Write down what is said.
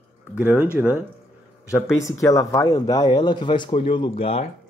Grande, né? Já pense que ela vai andar, ela que vai escolher o lugar.